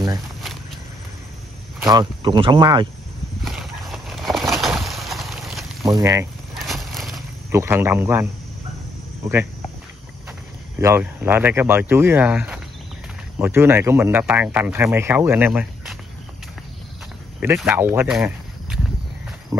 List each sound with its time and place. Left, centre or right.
1.9 s speech: centre
3.4 s a sound: centre
5.9 s speech: centre
6.6 s vehicle: centre
7.5 s speech: centre
10.8 s speech: centre
17.4 s speech: centre